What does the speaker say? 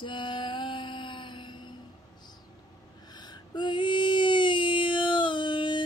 We are.